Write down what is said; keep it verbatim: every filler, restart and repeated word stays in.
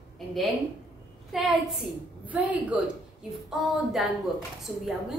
And then thirty. Very good. You've all done well. So we are going